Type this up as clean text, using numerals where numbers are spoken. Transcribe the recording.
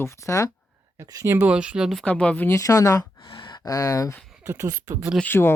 Lodówce. Jak już nie było, już lodówka była wyniesiona, to tu wróciło.